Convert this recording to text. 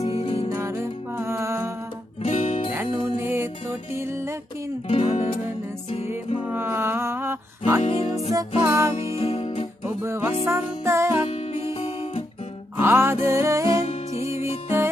සිරි නරපා දැනුනේ තොටිල්ලකින් නලවන සේමා. අහිංසකා වී ඔබ වසන්තයක් වී ආදරයෙන් ජීවිතය.